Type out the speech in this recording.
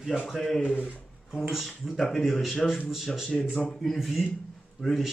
Puis après, quand vous tapez des recherches, vous cherchez exemple une vie, au lieu de